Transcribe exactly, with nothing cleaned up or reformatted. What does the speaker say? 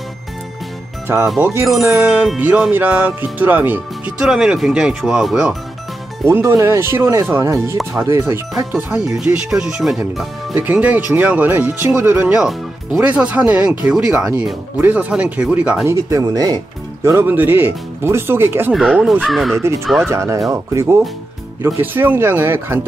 자, 먹이로는 mealworm이랑 귀뚜라미, 귀뚜라미를 굉장히 좋아하고요. 온도는 실온에서 한 이십사 도에서 이십팔 도 사이 유지시켜 주시면 됩니다. 근데 굉장히 중요한 거는 이 친구들은요, 물에서 사는 개구리가 아니에요. 물에서 사는 개구리가 아니기 때문에 여러분들이 물 속에 계속 넣어 놓으시면 애들이 좋아하지 않아요. 그리고 이렇게 수영장을 간단